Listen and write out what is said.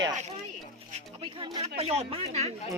ใช่เอาไปคั้นนะประโยชน์มากนะ